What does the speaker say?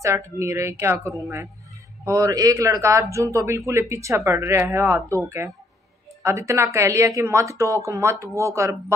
हट नहीं रहे, क्या करूं मैं। और एक लड़का अर्जुन तो बिल्कुल ही पीछे पड़ रहा है हाथ धो के। अब इतना कह लिया कि मत टोक, मत वो कर।